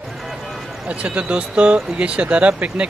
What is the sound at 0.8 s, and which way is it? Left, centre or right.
Speech, right.